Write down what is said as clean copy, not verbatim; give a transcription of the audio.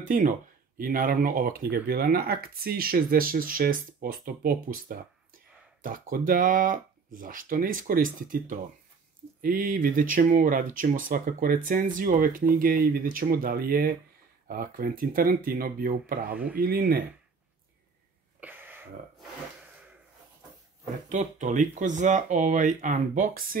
Tarantino. I naravno, ova knjiga je bila na akciji 66% popusta. Tako da, zašto ne iskoristiti to? I vidjet ćemo, uradit ćemo svakako recenziju ove knjige i vidjet ćemo da li je Quentin Tarantino bio u pravu ili ne. Eto, toliko za ovaj unboxing.